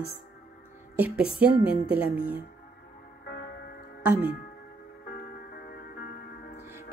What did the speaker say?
Especialmente la mía. Amén.